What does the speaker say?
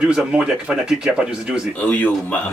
Producer mmoja akifanya kiki hapa juzi juzi. Huyu.